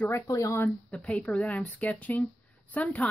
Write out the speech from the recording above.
Directly on the paper that I'm sketching. Sometimes